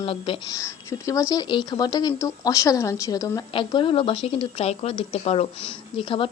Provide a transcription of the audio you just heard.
লাগবে। শুটকি মাছের এই খাবারটা কিন্তু অসাধারণ ছিল। তোমরা একবার হলো বাসায় কিন্তু ট্রাই করে দেখতে পারো যে খাবার।